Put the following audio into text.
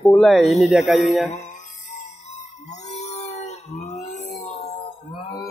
Pulai, ini dia kayunya.